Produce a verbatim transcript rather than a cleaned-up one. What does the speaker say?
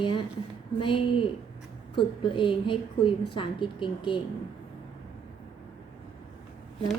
ไม่ฝึกตัวเองให้คุยภาษาอังกฤษเก่งๆ แล้ว